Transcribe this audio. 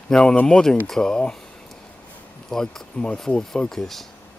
Now on a modern car, like my Ford Focus,